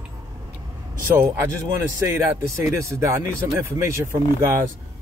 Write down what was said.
So I just want to say that to say this is that I need some information from you guys.